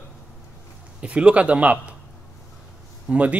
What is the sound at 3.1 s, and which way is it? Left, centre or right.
Speech, right.